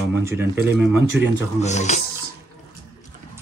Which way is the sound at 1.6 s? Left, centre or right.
Left.